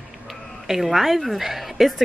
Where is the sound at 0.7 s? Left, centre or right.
Centre.